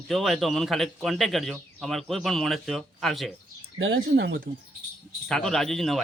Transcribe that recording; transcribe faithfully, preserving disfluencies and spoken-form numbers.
તો હોય તો અમને ખાલી કોન્ટેક્ટ કરજો, અમારે કોઈ પણ માણસ તો આવશે. દાદા, શું નામ હતું? ઠાકોર રાજુજી નવા.